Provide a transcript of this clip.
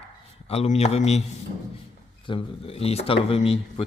Aluminiowymi i stalowymi.